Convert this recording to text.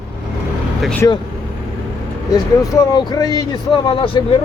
Так що, я ж кажу, слава Україні, слава нашим героям.